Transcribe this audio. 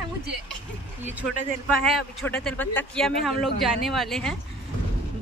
मुझे। ये छोटा तेलपा है, अभी छोटा तेलपा तकिया में हम लोग जाने वाले हैं।